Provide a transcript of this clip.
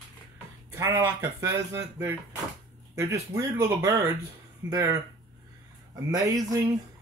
Kind of like a pheasant. They're just weird little birds. They're amazing.